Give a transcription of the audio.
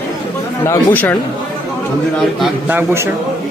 Nagabhushan. Nagabhushan.